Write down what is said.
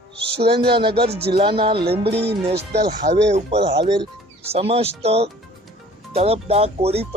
સુરેન્દ્રનગર જિલ્લાના Limbdi national highway ઉપર આવેલ સમસ્ત તળપદા કોળી.